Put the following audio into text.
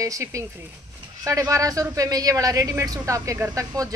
Shipping free. 1250 रुपये में ये वाला रेडीमेड सूट आपके घर तक पहुंच।